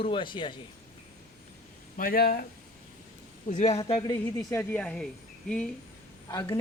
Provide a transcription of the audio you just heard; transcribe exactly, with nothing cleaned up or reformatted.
पूर्व अशी आहे. माझ्या उजव्या हाताकडे ही दिशा जी आहे ही आग्नेय.